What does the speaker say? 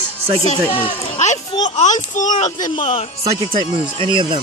Psychic type move. I have four. All four of them are. Psychic type moves. Any of them.